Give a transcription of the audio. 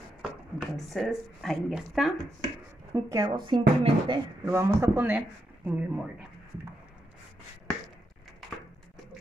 Entonces ahí ya está. ¿Y qué hago? Simplemente lo vamos a poner en el molde.